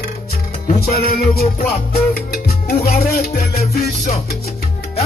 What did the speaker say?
Ugbẹrẹ ne ogho kua kpo, u gha rre television.